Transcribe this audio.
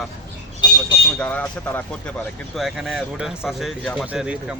আসলে সবসময় যারা আছে তারা করতে পারে, কিন্তু এখানে রোডের পাশে যে আমাদের রিক্সা।